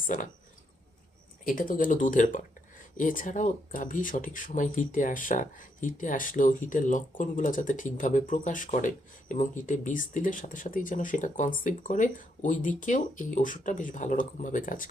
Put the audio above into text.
না। এটা তো গেল দুধের পার্ট। এছাড়াও গাভী সঠিক সময় হিটে আসা, হিটে আসলেও হিটের লক্ষণগুলো যাতে ঠিকভাবে প্রকাশ করে এবং হিটে বীজ দিলে সাথে সাথেই যেন সেটা কনসিভ করে, ওই দিকেও এই ওষুধটা বেশ ভালো রকমভাবে কাজ।